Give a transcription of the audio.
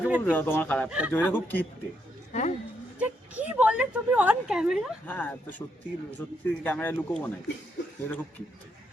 বলতে দাও তোমার খারাপটা, জয়িতা খুব কিপটে। হ্যাঁ, যে কি বললে তুমি অন ক্যামেরা? হ্যাঁ, তো সত্যি সত্যি ক্যামেরায় লুকোবো না, জয়িতা খুব কিপটে।